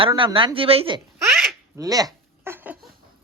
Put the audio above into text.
મારું નામ નાનજીભાઈ છે. લે.